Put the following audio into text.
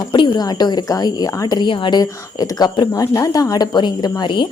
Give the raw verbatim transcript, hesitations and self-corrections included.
அப்படி ஒரு ஆட்டம் இருக்கா, ஆடுறியே ஆடு, இதுக்கப்புறமா நான் தான் ஆட போகிறேங்கிற மாதிரி.